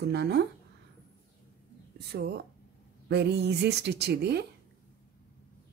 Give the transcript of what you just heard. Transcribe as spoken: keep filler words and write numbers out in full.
So very easy stitch ఇది.